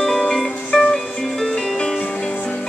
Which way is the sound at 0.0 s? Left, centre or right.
Centre.